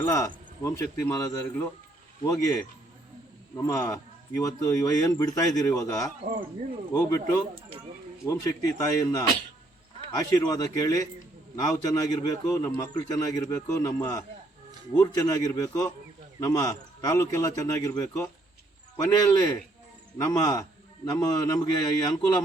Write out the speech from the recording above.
ಎಲ್ಲ ಓಂ ಶಕ್ತಿ ಮಾಲಾಧಾರಿಗಳು ಹೋಗಿ ನಮ್ಮ ಇವತ್ತು ಇವಾಗ ಏನು ಬಿಡ್ತಾ ಇದ್ದೀರಿ, ಇವಾಗ ಹೋಗ್ಬಿಟ್ಟು ಓಂ ಶಕ್ತಿ ತಾಯಿಯನ್ನು ಆಶೀರ್ವಾದ ಕೇಳಿ, ನಾವು ಚೆನ್ನಾಗಿರಬೇಕು, ನಮ್ಮ ಮಕ್ಕಳು ಚೆನ್ನಾಗಿರಬೇಕು, ನಮ್ಮ ಊರು ಚೆನ್ನಾಗಿರಬೇಕು, ನಮ್ಮ ತಾಲೂಕೆಲ್ಲ ಚೆನ್ನಾಗಿರಬೇಕು. ಕೊನೆಯಲ್ಲಿ ನಮಗೆ ಈ ಅನುಕೂಲ.